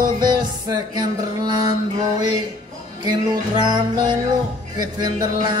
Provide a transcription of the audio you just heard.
Desse Kenderland Roy, Kenlu Tramelo, che tenderland.